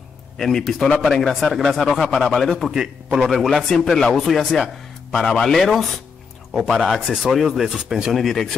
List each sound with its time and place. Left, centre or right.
0.4 s speech: centre
2.7 s a man's voice: centre
3.2 s speech: centre